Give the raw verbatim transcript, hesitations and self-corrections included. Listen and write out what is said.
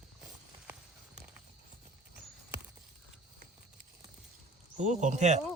โอ้ของแท้